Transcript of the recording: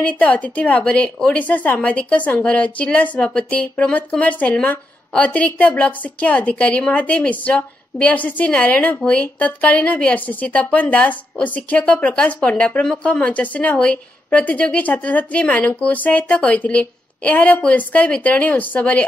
ସମ୍ମାନିତ ଅତିଥି ଭାବରେ ଓଡ଼ିଶା ସାମ୍ବାଦିକ ସଂଘର ଜିଲ୍ଲା ସଭାପତି ପ୍ରମୋଦ କୁମାର ସେଲମା, ଅତିରିକ୍ତ ବ୍ଲକ ଶିକ୍ଷା ଅଧିକାରୀ ମହାଦେବ ମିଶ୍ର, ବିଆରସିସି ନାରାୟଣ ଭୋଇ, ତତ୍କାଳୀନ ବିଆରସିସି ତପନ ଦାସ ଓ ଶିକ୍ଷକ ପ୍ରକାଶ ପଣ୍ଡା ପ୍ରମୁଖ ମଞ୍ଚାସୀନ ହୋଇ ପ୍ରତିଯୋଗୀ ଛାତ୍ରଛାତ୍ରୀମାନଙ୍କୁ ଉତ୍ସାହିତ କରିଥିଲେ। ଏହାର ପୁରସ୍କାର ବିତରଣୀ ଉତ୍ସବରେ।